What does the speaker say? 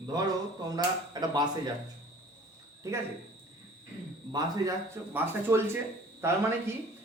ধরো তোমরা একটা বাসে যাচ্ছ, ঠিক আছে? বাসে যাচ্ছ, বাসটা চলছে, তার মানে কি?